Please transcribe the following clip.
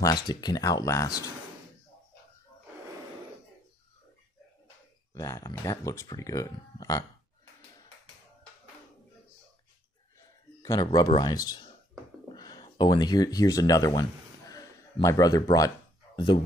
Plastic can outlast that. I mean, that looks pretty good. Kind of rubberized. Oh, and here's another one. My brother brought the